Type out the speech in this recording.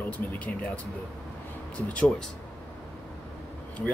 Ultimately came down to the choice.